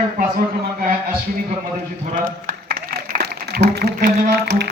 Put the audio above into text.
पाचवा क्रमांक आहे अश्विनी ब्रह्मदेवजी थोरात. खूप खूप धन्यवाद, खूप.